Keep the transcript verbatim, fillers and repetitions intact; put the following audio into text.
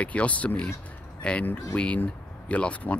Tracheostomy and wean your loved one.